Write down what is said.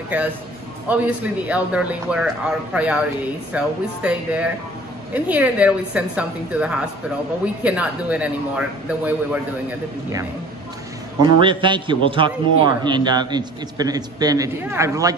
Because obviously the elderly were our priority, so we stayed there. And here and there we send something to the hospital, but we cannot do it anymore the way we were doing at the beginning. Yeah. Well, Maria, thank you. We'll talk more. And it's been. Yeah. I like.